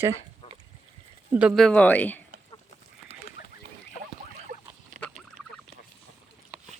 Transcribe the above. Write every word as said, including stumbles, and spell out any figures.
Добиває.